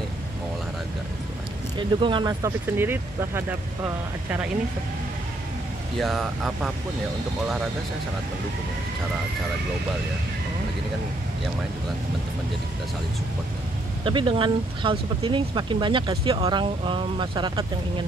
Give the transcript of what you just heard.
Mau olahraga itu aja. Ya, dukungan Mas Taufik sendiri terhadap acara ini? Ya apapun ya, untuk olahraga saya sangat mendukung ya, secara global ya. Apalagi ini kan yang main juga kan teman-teman, jadi kita saling support lah. Tapi dengan hal seperti ini semakin banyak gak sih orang masyarakat yang ingin